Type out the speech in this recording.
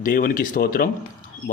దేవునికి స్తోత్రం.